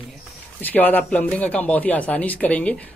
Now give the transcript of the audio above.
इसके बाद आप प्लम्बरिंग का काम बहुत ही आसानी से करेंगे।